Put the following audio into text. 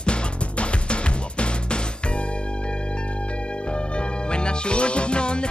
When I should have known that.